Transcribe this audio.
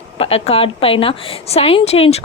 Card పైన sign చేయించుకో.